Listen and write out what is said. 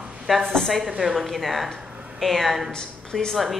That's the site that they're looking at, and please let me